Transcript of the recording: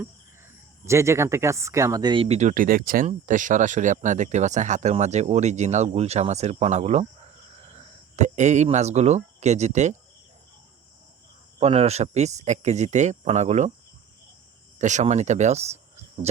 যে যেখান থেকে আজকে আমাদের এই ভিডিওটি দেখছেন, তাই সরাসরি আপনারা দেখতে পাচ্ছেন হাতের মাঝে অরিজিনাল গুলশা মাছের পোনাগুলো। তো এই মাছগুলো কেজিতে 1500 পিস, এক কেজিতে পোনাগুলো। তো সম্মানিত বেয়স।